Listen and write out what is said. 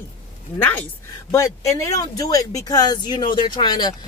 Nice. And they don't do it because, you know, they're trying to